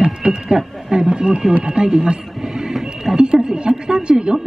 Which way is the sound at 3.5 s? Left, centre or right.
Right.